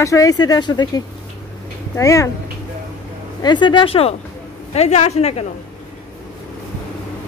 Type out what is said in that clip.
আসো এই সাইডে আসো দেখি। রায়ান এই সাইডে আসো। এই যে আসে না কেন?